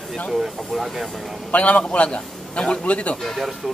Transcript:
Itu kapulaga yang paling lama. Paling lama kapulaga. Yang bulat-bulat itu? Ya, dia harus.